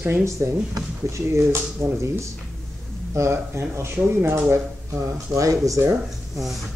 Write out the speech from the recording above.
Strange thing, which is one of these. And I'll show you now why it was there.